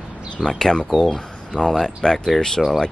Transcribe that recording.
My chemical and all that back there, so I like